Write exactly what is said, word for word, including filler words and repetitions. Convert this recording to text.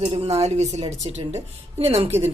ഒരു നാല് വിസിലടിച്ചിട്ടുണ്ട്. ഇനി നമുക്കിതിന്റെ